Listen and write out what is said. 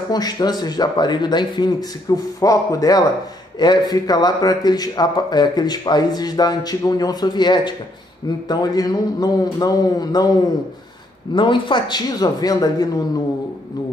Constância de aparelho da Infinix, que o foco dela fica lá para aqueles países da antiga União Soviética. Então eles não enfatizam a venda ali no